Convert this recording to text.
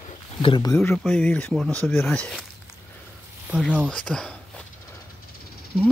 Грибы уже появились, можно собирать. Пожалуйста.